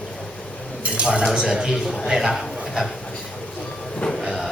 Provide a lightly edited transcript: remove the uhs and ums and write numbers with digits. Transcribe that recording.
เป็นพรอันประเสริฐที่ผมได้รับนะครับ